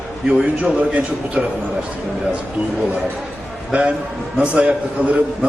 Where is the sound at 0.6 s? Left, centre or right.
Right.